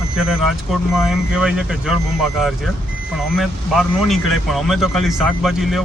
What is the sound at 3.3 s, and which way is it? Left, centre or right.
Speech, centre.